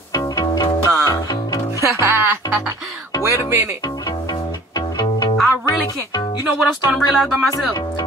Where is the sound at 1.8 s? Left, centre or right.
Right.